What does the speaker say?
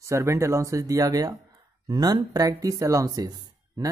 Servant allowances दिया गया। Non practice allowances.